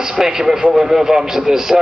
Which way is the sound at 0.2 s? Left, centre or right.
Centre.